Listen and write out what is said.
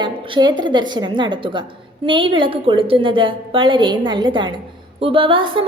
ക്ഷേത്ര ദർശനം നടത്തുക. നെയ്വിളക്ക് കൊളുത്തുന്നത് വളരെ നല്ലതാണ്. ഉപവാസം.